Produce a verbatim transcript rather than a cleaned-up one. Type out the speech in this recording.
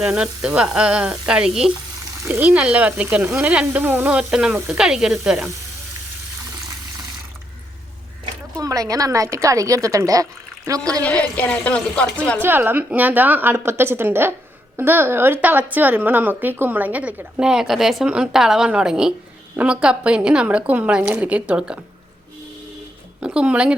എടുത്ത് കഴുകി ഈ നല്ല വെള്ളത്തിലേക്ക് ഇടണം. ഇങ്ങനെ രണ്ട് മൂന്ന് വട്ടം നമുക്ക് കഴുകിയെടുത്ത് വരാം. കുമ്പളങ്ങ നന്നായിട്ട് കഴുകി എടുത്തിട്ടുണ്ട്. നമുക്കിതിന് വേവിക്കാനായിട്ട് നമുക്ക് കുറച്ച് വെള്ളം ഞാൻ ഇതാ അടുപ്പത്ത് വെച്ചിട്ടുണ്ട്. ഇത് ഒരു തിളച്ച് വരുമ്പോൾ നമുക്ക് ഈ കുമ്പളങ്ങ ഇതിലേക്ക് ഇടാം. ഏകദേശം ഒന്ന് തിള വന്നു തുടങ്ങി. നമുക്കപ്പോൾ ഇനി നമ്മുടെ കുമ്പളങ്ങ ഇതിലേക്ക് ഇട്ട് കൊടുക്കാം. കുമ്പളങ്ങ.